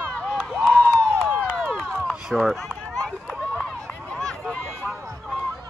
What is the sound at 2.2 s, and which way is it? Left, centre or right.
Speech, centre.